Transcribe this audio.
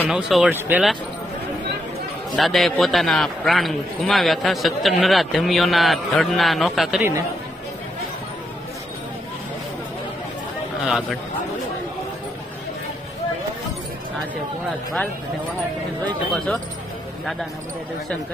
900 વર્ષ પહેલા દાદાએ પોતાના પ્રાણ ગુમાવ્યા હતા 17 નરાધમીઓના ધડના નોખા કરીને. આગળ આ છે પોળા ભાલ અને તમે જોઈ શકો છો દાદાના બધા દર્શન.